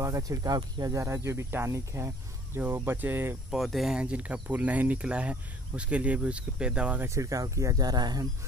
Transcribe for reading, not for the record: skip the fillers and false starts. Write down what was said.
दवा का छिड़काव किया जा रहा है। जो भी टॉनिक है, जो बचे पौधे हैं जिनका फूल नहीं निकला है, उसके लिए भी उसके पे दवा का छिड़काव किया जा रहा है।